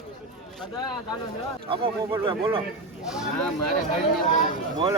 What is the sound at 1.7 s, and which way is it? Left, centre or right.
Speech, centre.